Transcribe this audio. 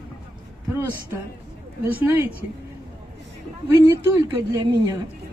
Просто, вы знаете, вы не только для меня.